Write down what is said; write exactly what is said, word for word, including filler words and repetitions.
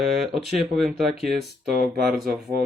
Od siebie powiem tak, jest to bardzo wolne.